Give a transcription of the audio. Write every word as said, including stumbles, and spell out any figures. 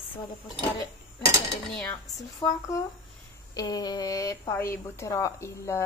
Adesso vado a portare la padellina sul fuoco e poi butterò il